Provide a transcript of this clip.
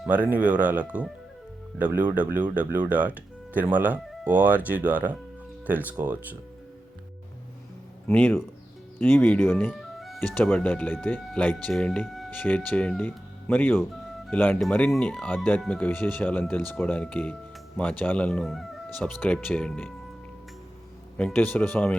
మరిన్ని వివరాలకు www.tirumala.org ద్వారా తెలుసుకోవచ్చు. మీరు ఈ వీడియోని ఇష్టపడ్డట్లయితే లైక్ చేయండి, షేర్ చేయండి మరియు ఇలాంటి మరిన్ని ఆధ్యాత్మిక విశేషాలను తెలుసుకోవడానికి మా ఛానల్ను సబ్స్క్రైబ్ చేయండి. వెంకటేశ్వర స్వామి.